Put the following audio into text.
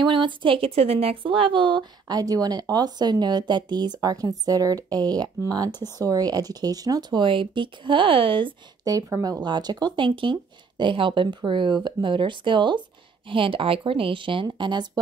Anyone wants to take it to the next level, I do want to also note that these are considered a Montessori educational toy because they promote logical thinking, they help improve motor skills, hand-eye coordination, and as